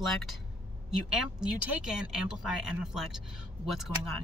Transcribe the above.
You take in, amplify, and reflect what's going on.